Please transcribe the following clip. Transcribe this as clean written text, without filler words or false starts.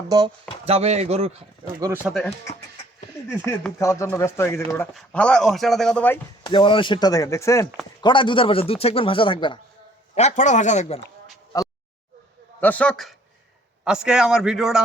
খাদ্য যাবে গরুর সাথে। দুধ খাওয়ার জন্য ব্যস্ত হয়ে গেছে গরুটা। ভালো ভাষাটা দেখা তো ভাই, যে ওলার সেটটা দেখেন, দেখছেন কটা দুধের ভাষা, দুধ ছেকবেন ভাষা থাকবে না, এক ফোঁটা ভাষা থাকবে না। দর্শক, আজকে আমার ভিডিওটা।